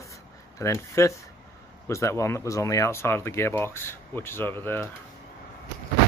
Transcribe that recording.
And then fifth was that one that was on the outside of the gearbox, which is over there.